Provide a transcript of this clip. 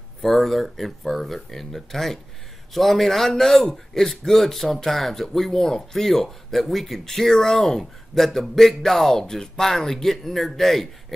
Further and further in the tank. So, I mean, I know it's good sometimes that we want to feel that we can cheer on that the big dogs is finally getting their day.